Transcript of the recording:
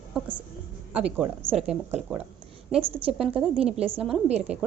ఒక అవి కూడా సొరకాయ ముక్కలు కూడా. నెక్స్ట్ చెప్పాను కదా, దీని ప్లేస్లో మనం బీరకాయ కూడా.